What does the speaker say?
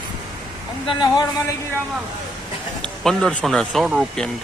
15 ને 16માં લઈ ગઈ રામા. 1516 રૂપિયા.